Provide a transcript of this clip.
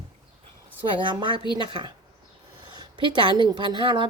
สวยงามมากพี่นะคะ พี่จ๋า1,500